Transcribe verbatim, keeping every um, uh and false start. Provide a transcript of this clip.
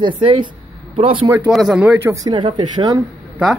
dezesseis, próximo oito horas da noite, oficina já fechando, tá?